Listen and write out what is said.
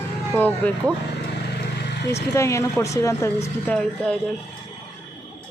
ಹೋಗಬೇಕು. ವಿಸ್ಮಿತಾ ಏನೋ ಕೊಡಿಸಿಲ್ಲ ಅಂತ ವಿಸ್ಮಿತಾ ಹೇಳ್ತಾ ಇದ್ದಾಳೆ.